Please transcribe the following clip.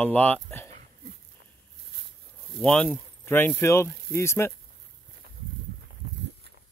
On lot 1 drain field easement.